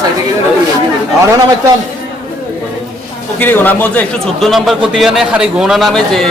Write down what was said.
ফকিরিঘোনা মৌজা 114 নম্বর খতিয়ানে হাড়িঘোনা নামে যে